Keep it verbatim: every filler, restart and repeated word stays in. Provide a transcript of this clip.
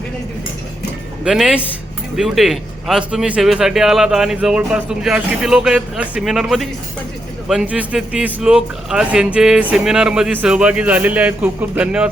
गणेश दिवटे. आज तुम्ही सेवेसाठी आलात आणि जवळपास तुमचे आज किती लोक आहेत आज सेमिनारमध्ये? पंचवीस ते तीस लोक आज यांचे सेमिनारमध्ये सहभागी झालेले आहेत. खूप खूप धन्यवाद.